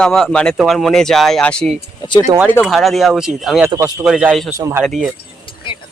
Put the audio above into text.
আমার মানে তোমার মনে যাই আসি, অ্যাকচুয়ালি তোমারই তো ভাড়া দেওয়া উচিত। আমি এত কষ্ট করে যাই সবসময় ভাড়া দিয়ে। এটা।